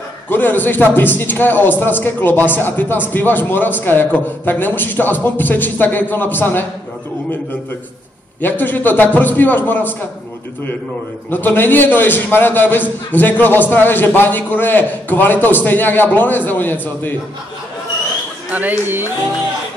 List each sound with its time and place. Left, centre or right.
0.3 s a man's voice: left
8.4 s a man's voice: left
11.2 s a man's voice: left
18.5 s speech: right